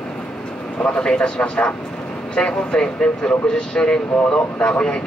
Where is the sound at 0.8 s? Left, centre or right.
Left.